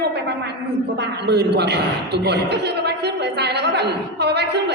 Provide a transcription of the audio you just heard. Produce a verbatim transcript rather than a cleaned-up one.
ไปประมาณหมื่นกว่าบาท หมื่นกว่าบาททุกคน ก็คือไปวัดคลื่นหัวใจแล้วก็แบบ อืม พอไปวัดคลื่นหัว